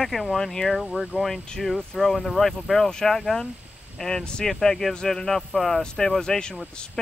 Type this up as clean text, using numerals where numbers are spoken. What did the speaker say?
Second one here, we're going to throw in the rifle barrel shotgun and see if that gives it enough stabilization with the spin.